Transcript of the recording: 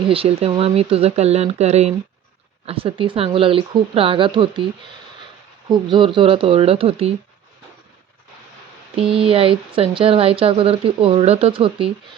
घेशील तेव्हा मी तुझं कल्याण करेन, असं ती सांगू लागली. खूप रागात होती, खूप जोरजोरात ओरडत होती ती. संचार व्हायच्या अगोदर ती ओरडतच होती.